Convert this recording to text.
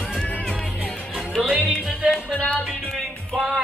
So ladies and gentlemen, I'll be doing 5.